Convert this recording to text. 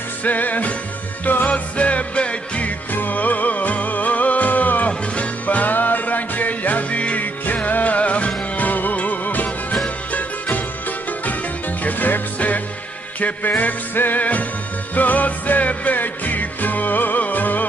Παίξε το ζεμπεκικό, παραγγελιά δικιά μου. Και παίξε, και παίξε το ζεμπεκικό.